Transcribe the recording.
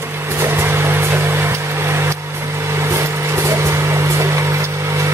(no speech)